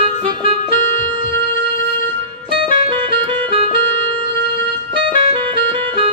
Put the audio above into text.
(no speech)